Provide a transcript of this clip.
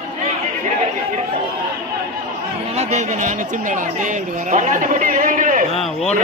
நல்லா தெரியுது, நான் நிச்சயம் அப்படியே இப்படி வர. வண்ணாத்திப்பட்டி வேங்குது. ஓடுற.